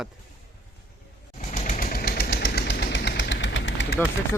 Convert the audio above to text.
তো দর্শক।